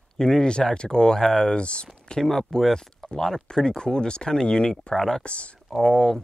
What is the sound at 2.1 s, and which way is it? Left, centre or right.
Speech, centre.